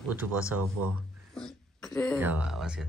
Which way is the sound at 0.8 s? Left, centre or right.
Right.